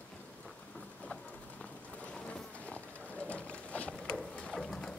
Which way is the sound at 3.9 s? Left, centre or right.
Centre.